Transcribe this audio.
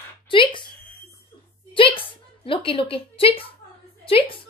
Twix. Twix. Looky, looky. Twix. Twix.